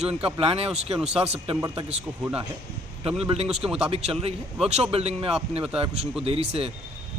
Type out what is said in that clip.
जो इनका प्लान है उसके अनुसार सितंबर तक इसको होना है। टर्मिनल बिल्डिंग उसके मुताबिक चल रही है। वर्कशॉप बिल्डिंग में आपने बताया कुछ उनको देरी से।